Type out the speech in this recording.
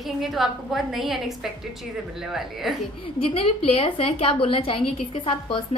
देखेंगे तो आपको बहुत नई अनएक्सपेक्टेड चीजें मिलने वाली है। Okay. जितने भी प्लेयर्स हैं, क्या बोलना चाहेंगे, किसके साथ पर्सनल?